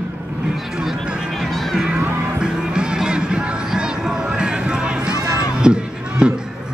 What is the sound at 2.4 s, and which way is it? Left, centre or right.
Music, centre.